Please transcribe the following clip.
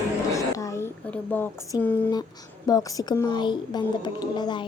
ഇഷ്ടമായി. ഒരു ബോക്സിങ്ങുമായി ബന്ധപ്പെട്ടുള്ളതായി.